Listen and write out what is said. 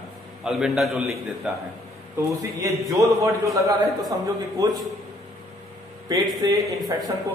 Albendazole लिख देता है। तो उसी ये जोल वर्ड जो लगा रहे तो समझो कि कुछ पेट से इन्फेक्शन को।